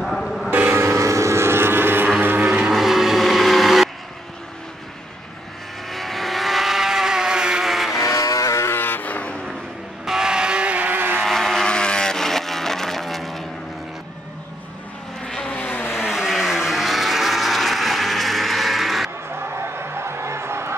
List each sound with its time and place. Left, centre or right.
0.0 s vehicle: centre
0.5 s vehicle: right
2.2 s vehicle: right
2.7 s vehicle: centre
5.9 s vehicle: centre
8.0 s vehicle: left
8.6 s vehicle: left
10.0 s vehicle: centre; by 11.2 s right
11.2 s vehicle: centre
15.2 s vehicle: centre
15.5 s vehicle: left
16.1 s vehicle: centre
19.3 s music: right